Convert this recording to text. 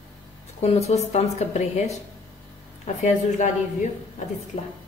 تكون متوسطه ما تكبريهاش، فيها زوج la levure غادي تطلع.